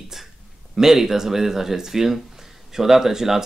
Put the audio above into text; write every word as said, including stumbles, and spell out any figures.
Merită să vedeți acest film și odată ce l-ați